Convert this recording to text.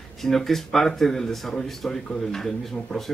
Sino que es parte del desarrollo histórico del mismo proceso.